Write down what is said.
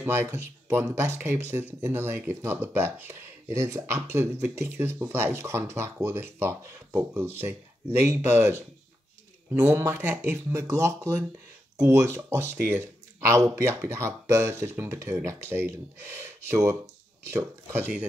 Because one of the best keepers in the league, if not the best. It is absolutely ridiculous we've let his contract go this far, but we'll see. Lee Burrs. No matter if McLaughlin goes or stays, I will be happy to have Burrs as number 2 next season. So because he's a